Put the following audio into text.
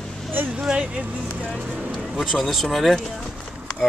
It's right in this yard right here. Which one? This one right here? Yeah.